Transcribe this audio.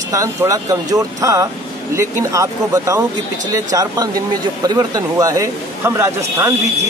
राजस्थान थोड़ा कमजोर था, लेकिन आपको बताऊं कि पिछले 4-5 दिन में जो परिवर्तन हुआ है, हम राजस्थान भी जीत।